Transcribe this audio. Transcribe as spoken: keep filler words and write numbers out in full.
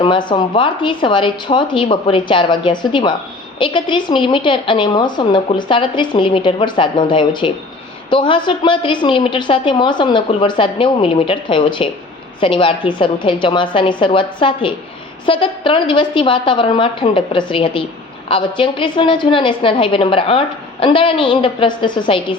માં સોમવારથી સવારે છ થી બપોરે ચાર વાગ્યા સુધીમાં એકત્રીસ મિલીમીટર અને મોસમનો કુલ સાડત્રીસ મિલીમીટર વરસાદ નોંધાયો છે. તો હાંસોટમાં ત્રીસ મિલીમીટર સાથે મોસમનો કુલ વરસાદ નેવું મિલીમીટર થયો છે. શનિવારથી શરૂ થયેલ ચોમાસાની શરૂઆત સાથે સતત ત્રણ દિવસથી વાતાવરણમાં ઠંડક પ્રસરી હતી. આ વચ્ચે અંકલેશ્વરના જૂના national highway number આઠ, અંદાડાની ઇન્દ્રપ્રસ્થ સોસાયટી.